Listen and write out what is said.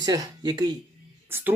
Який струм.